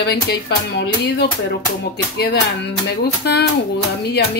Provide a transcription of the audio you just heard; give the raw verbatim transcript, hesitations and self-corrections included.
Ven que hay pan molido, pero como que quedan, me gusta, o a mí, a mí.